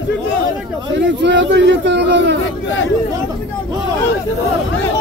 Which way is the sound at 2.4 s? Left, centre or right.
Left.